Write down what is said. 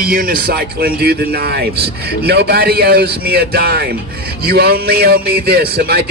Unicycle and do the knives. Nobody owes me a dime. You only owe me this. Am I